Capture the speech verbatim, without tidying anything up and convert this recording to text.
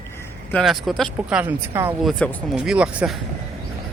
Котляревського теж покажемо. Цікава вулиця, в основному в вілах вся.